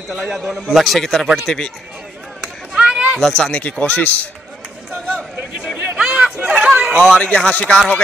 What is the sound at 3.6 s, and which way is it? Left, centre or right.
Speech, left.